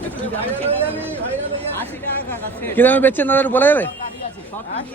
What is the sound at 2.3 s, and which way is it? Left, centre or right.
A man's voice, centre.